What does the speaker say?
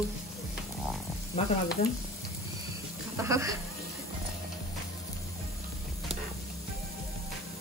Makan apa kan? Nggak tahu.